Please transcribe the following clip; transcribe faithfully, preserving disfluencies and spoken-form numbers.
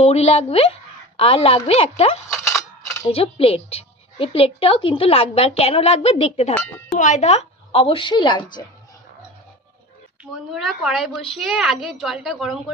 মৌরি লাগবে, আর লাগবে একটা এই যে প্লেট, এই প্লেটটাও কিন্তু লাগবে। আর কেন লাগবে দেখতে থাকুন। ময়দা অবশ্যই লাগছে। বন্ধুরা, কড়াই বসিয়ে আগে জলটা গরম করে।